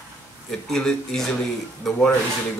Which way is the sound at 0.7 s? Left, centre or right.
Centre.